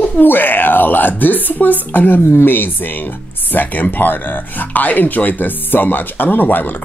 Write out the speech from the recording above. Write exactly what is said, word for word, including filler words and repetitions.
Well, uh, this was an amazing second parter. I enjoyed this so much. I don't know why I want to